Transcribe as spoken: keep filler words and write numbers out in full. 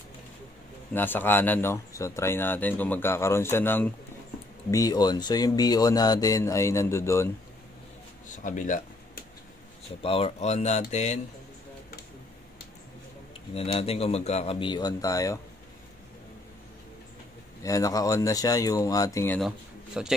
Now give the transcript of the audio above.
Nasa kanan, no? So try natin kung magkakaroon siya ng B on. So yung B on natin ay nandoon sa kabila. So power on natin. Tingnan natin kung magkaka-B on tayo. Ayan, naka-on na siya yung ating ano. So check.